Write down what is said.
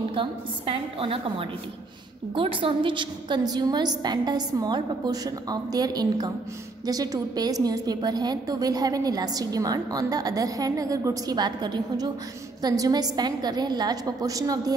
Income spent on a commodity. Goods on which consumers spend a small proportion of their income, जैसे toothpaste, newspaper है, तो will have an elastic demand. On the other hand, अगर goods की बात कर रही हूँ जो कंज्यूमर स्पेंड कर रहे हैं large proportion of their